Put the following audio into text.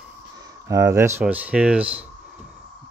This was his